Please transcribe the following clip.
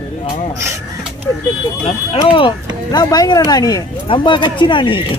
Hello, நான் பயங்கர நானி, நம்ம கட்சி நானி.